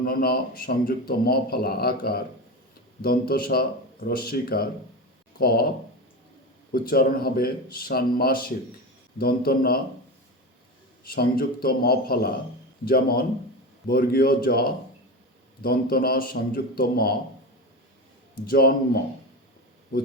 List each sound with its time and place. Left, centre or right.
0.0 s a man's voice: left
6.7 s a man's voice: left
11.1 s a man's voice: left
18.4 s a man's voice: left